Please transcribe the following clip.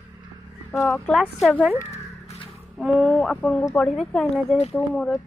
Class 7 ମୁଁ ଆପଣଙ୍କୁ ପଢ଼ିବି, କାହିଁକିନା ଯେହେତୁ ମୋର।